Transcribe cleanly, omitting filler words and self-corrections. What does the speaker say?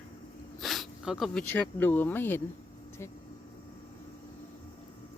เขาก็ไปเช็คดูไม่เห็นเช็ค